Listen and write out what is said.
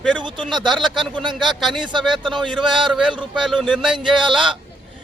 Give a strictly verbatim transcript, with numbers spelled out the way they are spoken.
పెరుగుతున్న ధరలకు అనుగుణంగా కనీస వేతనం ఇరవై ఆరు వేల రూపాయలు నిర్ణయం చేయాలా?